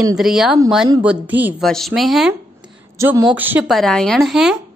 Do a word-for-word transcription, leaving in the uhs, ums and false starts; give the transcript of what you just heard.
इंद्रिया, मन, बुद्धि वश में है, जो मोक्ष परायण हैं।